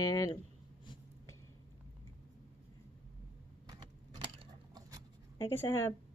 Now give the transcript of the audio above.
And I guess I have